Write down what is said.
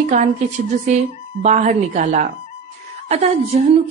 कान के छिद्र से बाहर निकाला। अतः जह्नु।